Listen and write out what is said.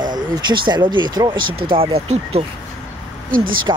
il cestello dietro e si portava via tutto in discarica.